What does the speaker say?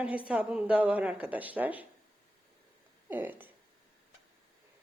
Hesabım da var arkadaşlar. Evet.